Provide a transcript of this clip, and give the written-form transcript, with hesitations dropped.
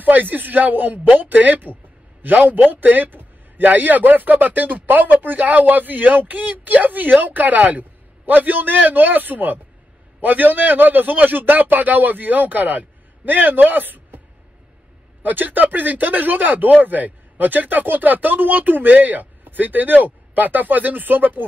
Faz isso já há um bom tempo. Já há um bom tempo. E aí agora fica batendo palma porque, ah, o avião. Que avião, caralho? O avião nem é nosso, mano. O avião nem é nosso. Nós vamos ajudar a pagar o avião, caralho. Nem é nosso. Nós tinha que estar apresentando é jogador, velho. Nós tinha que estar contratando um outro meia. Você entendeu? Pra estar fazendo sombra pro